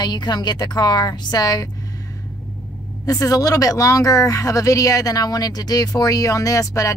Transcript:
You come get the car. So this is a little bit longer of a video than I wanted to do for you on this, but I